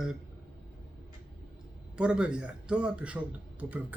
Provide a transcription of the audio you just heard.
Поробив я то, пішов, попив.